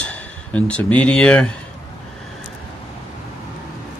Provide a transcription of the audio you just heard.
Intermediate.